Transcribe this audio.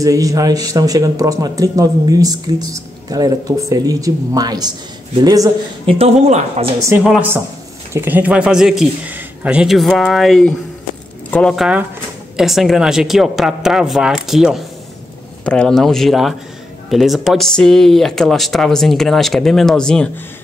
Aí já estamos chegando próximo a 39 mil inscritos. Galera, tô feliz demais, beleza? Então vamos lá, rapaziada, sem enrolação. O que que a gente vai fazer aqui? A gente vai colocar essa engrenagem aqui, ó, pra travar aqui, ó, pra ela não girar, beleza? Pode ser aquelas travas de engrenagem que é bem menorzinha.